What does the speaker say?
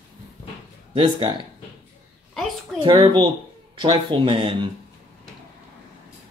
This guy. Ice cream. Terrible Trifle Man.